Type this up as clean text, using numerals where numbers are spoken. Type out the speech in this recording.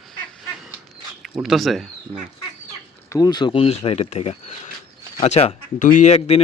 উঠতেছে? না। তুলছো কোন সাইডের থেকে? আচ্ছা, দুই একদিন।